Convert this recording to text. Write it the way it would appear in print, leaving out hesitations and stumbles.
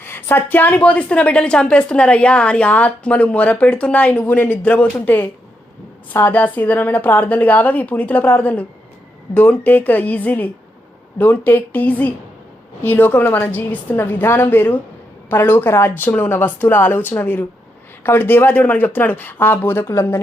సత్యాన్ని బోధిస్తున్న బిడ్డల్ని చంపేస్తున్నారయ్యా అని ఆత్మలు మొరపెడుతున్నాయి. నువ్వు నేను నిద్రపోతుంటే. సాదా సీదరమైన ప్రార్థనలు కావవి, పునీతుల ప్రార్థనలు. Don't take easily, don't take easy. ఈ లోకంలో మనం జీవిస్తున్న విధానం వేరు, పరలోక రాజ్యంలో ఉన్న వస్తువుల ఆలోచన వేరు. కాబట్టి దేవాదేవుడు మనకు చెప్తున్నాడు, ఆ బోధకులందరినీ.